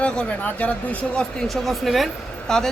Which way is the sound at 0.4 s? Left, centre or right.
Left.